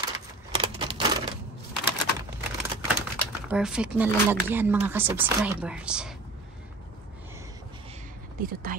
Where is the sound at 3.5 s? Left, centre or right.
Centre.